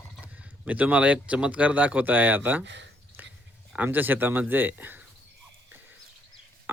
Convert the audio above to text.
मी तुम्हाला एक चमत्कार दाखवत आहे आता आमच्या शेतामध्ये.